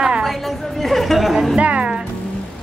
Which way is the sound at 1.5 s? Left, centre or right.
Right.